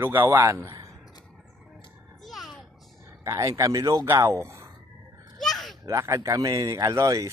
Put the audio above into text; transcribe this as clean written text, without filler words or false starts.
Lugawan. Kain kami lugaw. Lakad kami ni Aloy.